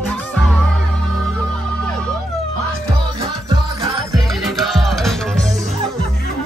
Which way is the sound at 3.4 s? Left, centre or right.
Centre.